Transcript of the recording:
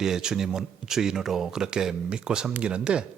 우리의 주인으로 그렇게 믿고 섬기는데.